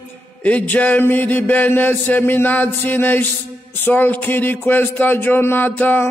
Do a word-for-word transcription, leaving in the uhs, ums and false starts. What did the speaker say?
I gemi di bene seminati nei solchi di questa giornata.